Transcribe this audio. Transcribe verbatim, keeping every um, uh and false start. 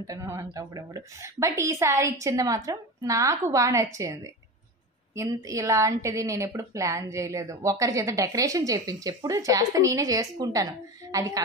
అంట అప్పుడప్పుడు. బట్ ఈసారి ఇచ్చింది మాత్రం నాకు బాగా నచ్చింది. ఇంత ఇలాంటిది నేను ఎప్పుడు ప్లాన్ చేయలేదు. ఒకరి చేత డెకరేషన్ చేయించి ఎప్పుడు చేస్తే నేనే చేసుకుంటాను అది.